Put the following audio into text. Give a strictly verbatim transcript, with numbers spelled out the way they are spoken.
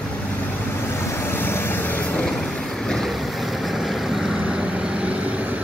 (no speech)